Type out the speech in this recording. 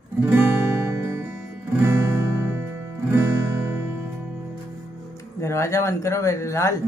दरवाजा बंद करो मेरे लाल।